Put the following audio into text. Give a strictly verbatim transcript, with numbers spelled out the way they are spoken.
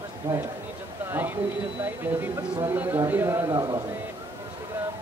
इतनी जनता आई, इतनी जनता आई, मैं कभी बस सुनता था यार, इंस्टाग्राम।